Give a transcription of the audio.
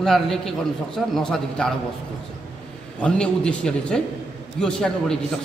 उनीहरूले के गर्नु सक्छ, नसादेखि टाढो बस्नु सक्छ भन्ने उद्देश्यले चाहिँ यो सानोबडे डिटक्स।